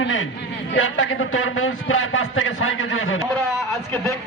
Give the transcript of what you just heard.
নিন। একটা কিন্তু তরমুজ প্রায় 5 থেকে 6 কেজি ওজন। আমরা আজকে।